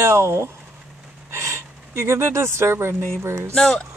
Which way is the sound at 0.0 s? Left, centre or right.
Right.